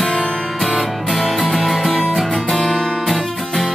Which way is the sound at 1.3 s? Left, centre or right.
Centre.